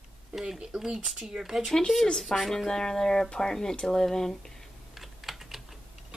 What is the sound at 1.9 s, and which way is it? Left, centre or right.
Speech, centre.